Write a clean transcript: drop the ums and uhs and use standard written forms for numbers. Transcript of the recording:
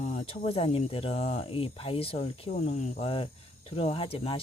초보자님들은 이 바위솔 키우는 걸 두려워하지.